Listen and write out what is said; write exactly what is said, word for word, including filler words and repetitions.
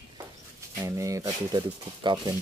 Nah, ini tadi udah dibuka.